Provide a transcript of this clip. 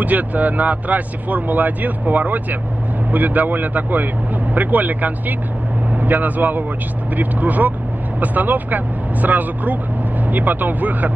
Будет на трассе Формулы-1 в повороте. Будет довольно такой, прикольный конфиг. Я назвал его чисто дрифт-кружок. Постановка, сразу круг и потом выход.